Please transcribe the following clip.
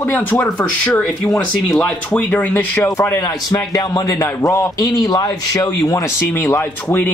Me on Twitter for sure if you want to see me live tweet during this show. Friday Night SmackDown, Monday Night Raw, any live show you want to see me live tweeting.